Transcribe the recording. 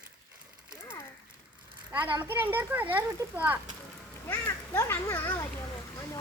നമുക്ക് രണ്ടുപേർക്കും ഒരേ റൂട്ടിൽ പോവാം. ഞാൻ.